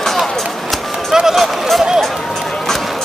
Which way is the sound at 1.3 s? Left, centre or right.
Centre.